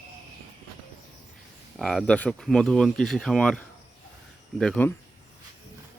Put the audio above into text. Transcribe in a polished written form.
আর দর্শক, মধুবন কৃষি খামার দেখুন।